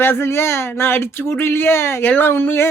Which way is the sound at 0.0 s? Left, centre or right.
Left.